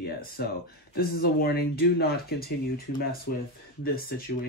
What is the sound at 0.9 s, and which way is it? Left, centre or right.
Speech, left.